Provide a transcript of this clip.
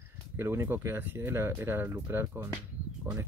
Que lo único que hacía era lucrar con